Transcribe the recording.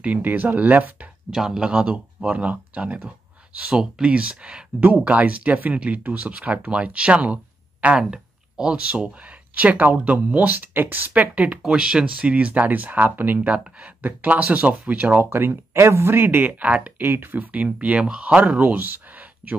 Days are left. जान लगा दो वरना जाने दो. So please do guys, definitely do subscribe to my channel and also check out the most expected question series that is happening, that the classes of which are occurring every day at 8:15 PM. हर रोज जो।